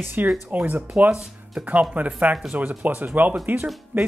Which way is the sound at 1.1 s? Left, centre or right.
Centre.